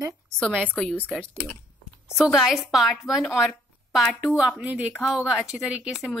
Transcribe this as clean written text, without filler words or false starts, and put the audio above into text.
है, सो मैं इसको यूज़ करती हूँ। So guys, part 1 और पार्ट 2 आपने देखा होगा अच्छे तरीके से।